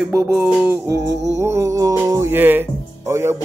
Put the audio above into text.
Bobo, oh, yeah. Oh, yeah.